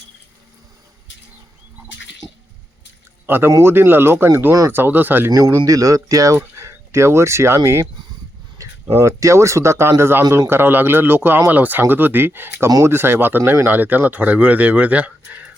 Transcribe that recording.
आता मोदींना लोकांनी 2014 साली निवडून दिलं. त्या त्या वर्षी आम्ही त्यावर सुद्धा कांद्याचं आंदोलन करावं लागलं. लोक आम्हाला सांगत होती का मोदी साहेब आता नवीन आले, त्यांना थोडा वेळ द्या, वेळ द्या.